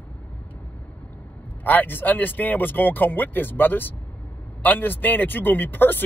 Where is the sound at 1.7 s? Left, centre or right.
Left.